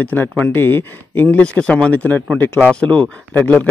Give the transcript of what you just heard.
సంబంధించినటువంటి ఇంగ్లీష్కి సంబంధించినటువంటి క్లాసులు రెగ్యులర్గా.